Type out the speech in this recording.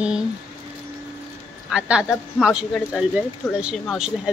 आता आता मावशीकडे चाललो आहे, थोडीशी मावशीला.